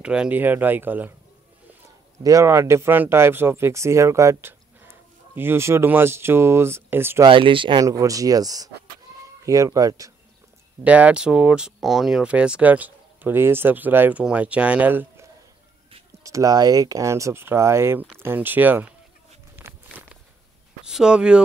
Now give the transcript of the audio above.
Trendy hair dye color. There are different types of pixie haircut. You should must choose a stylish and gorgeous haircut that suits on your face cut. Please subscribe to my channel, like and subscribe and share. So.